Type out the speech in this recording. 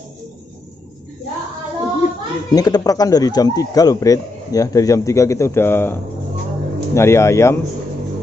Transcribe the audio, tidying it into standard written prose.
Ini keteprakan dari jam 3 loh, Bret. Ya, dari jam 3 kita udah nyari ayam.